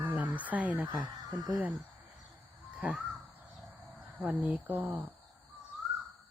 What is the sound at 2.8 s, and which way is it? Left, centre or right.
Crow, centre.